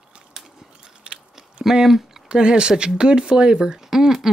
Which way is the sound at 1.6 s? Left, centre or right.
Centre.